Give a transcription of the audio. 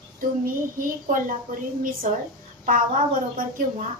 तुम्ही ही कोल्हापुरी मिसळ पावाबरोबर किंवा